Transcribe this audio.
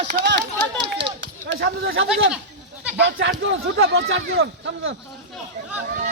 সামনে যান, সামনে যান, বল চার্জ করুন, ছুটা বল চার্জ করুন, সামনে যান।